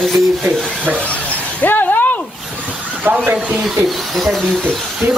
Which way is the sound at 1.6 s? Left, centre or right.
Left.